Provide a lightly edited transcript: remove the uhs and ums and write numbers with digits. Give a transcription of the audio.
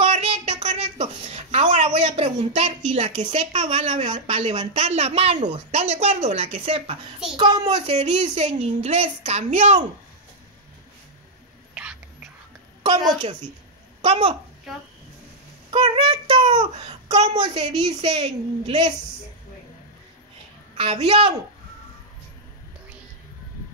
Correcto, correcto. Ahora voy a preguntar y la que sepa va a levantar la mano. ¿Están de acuerdo? La que sepa. Sí. ¿Cómo se dice en inglés camión? ¿Cómo, Chofi? ¿Cómo? Truck. Correcto. ¿Cómo se dice en inglés avión?